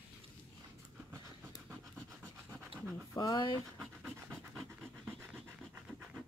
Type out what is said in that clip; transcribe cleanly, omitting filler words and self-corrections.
5.